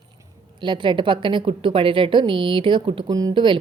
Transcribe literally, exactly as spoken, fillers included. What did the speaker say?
ఇలా థ్రెడ్ పక్కనే కుట్టు పడేటట్టు నీట్గా కుట్టుకుంటూ వెళ్ళి.